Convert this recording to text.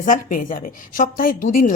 Result পেয়ে যাবে। সপ্তাহে দুদিন।